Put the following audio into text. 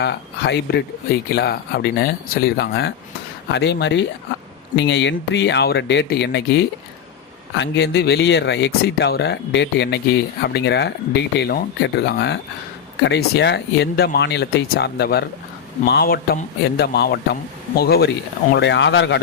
Hybrid வெஹிக்கிளா அப்படின்னு சொல்லியிருக்காங்க. அதே மாதிரி நீங்கள் என்ட்ரி ஆகிற டேட்டு என்னைக்கு, அங்கேருந்து வெளியேற எக்ஸிட் ஆகிற டேட்டு என்னைக்கு அப்படிங்கிற டீட்டெயிலும் கேட்டிருக்காங்க. கடைசியாக எந்த மாநிலத்தை சார்ந்தவர், மாவட்டம் எந்த மாவட்டம், முகவரி, உங்களுடைய ஆதார் கார்டு.